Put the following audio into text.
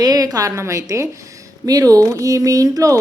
కారణమైతే మీరు ఈ మీ ఇంట్లో.